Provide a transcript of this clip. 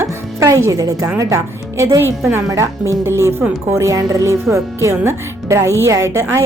Fry ചെയ്തെടുക്കാം കേട്ടോ. ഇത് ഇപ്പം നമ്മുടെ മിൻറ്റ് ലീഫും കൊറിയാണ്ടർ ലീഫും ഒക്കെ ഒന്ന് ഡ്രൈ ആയിട്ട് ആ